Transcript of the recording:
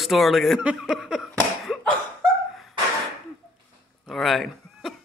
Store looking. All right.